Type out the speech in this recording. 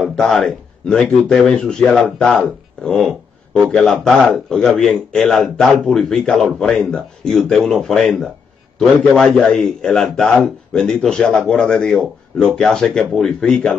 Altares. No es que usted va a ensuciar el altar, no, porque el altar, oiga bien, el altar purifica la ofrenda y usted una ofrenda. Tú el que vaya ahí, el altar, bendito sea la gloria de Dios, lo que hace es que purifica.